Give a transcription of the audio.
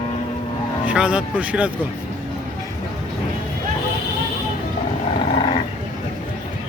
Shahzadpur, Sirajganj.